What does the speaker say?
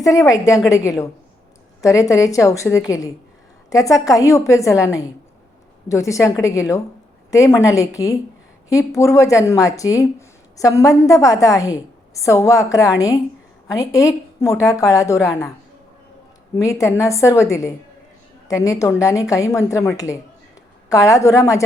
कितीतरी वैद्यांकडे गेलो, तऱ्हेतऱ्हेची औषधे केली, त्याचा काही उपयोग झाला नाही. ज्योतिषांकडे गेलो, ते म्हणाले की ही पूर्वजन्माची संबंधबाधा आहे. 11.25 आणे आणि एक मोठा काळा दोरा आणा. मी त्यांना सर्व दिले. त्यांनी तोंडाने काही मंत्र म्हटले. काळा दोरा माझ्या.